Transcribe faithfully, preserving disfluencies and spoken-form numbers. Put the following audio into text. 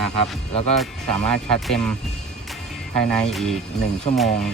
นะครับ แล้วก็สามารถชาร์จเต็ม ภายในอีก หนึ่ง ชั่วโมง